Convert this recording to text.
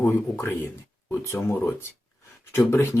України у цьому році, що брехня.